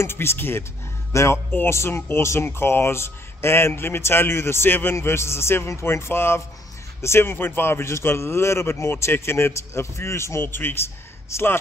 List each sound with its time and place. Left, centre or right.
0.0 s speech: left
1.1 s speech: left
4.9 s speech: left
10.4 s a man's voice: left